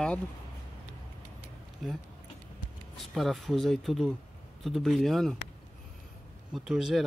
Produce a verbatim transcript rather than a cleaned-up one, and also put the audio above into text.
Né? Os parafusos aí tudo, tudo brilhando. Motor zerado.